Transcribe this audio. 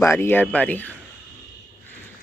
বাড়ি আর বাড়ি।